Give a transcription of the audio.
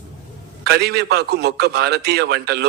కరివేపాకు మొక్క భారతీయ వంటల్లో.